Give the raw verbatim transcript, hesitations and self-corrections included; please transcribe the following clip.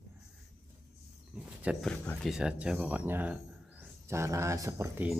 Ini cat berbagi saja pokoknya cara seperti ini.